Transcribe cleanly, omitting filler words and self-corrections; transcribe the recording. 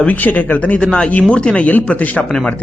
ವೀಕ್ಷಕ ಕೇಳ್ತಾನೆ, ಇದನ್ನ ಈ ಮೂರ್ತಿನ ಎಲ್ಲಿ ಪ್ರತಿಷ್ಠಾಪನೆ ಮಾಡ್ತೀರಾ?